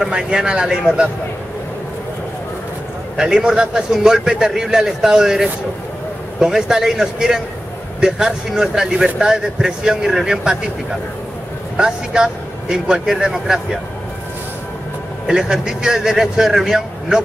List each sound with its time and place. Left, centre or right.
0.1 s speech: centre
3.2 s speech: centre
11.7 s speech: centre
15.2 s speech: centre